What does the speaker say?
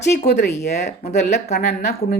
பச்சை குதிரையை முதல்ல கணன்னா.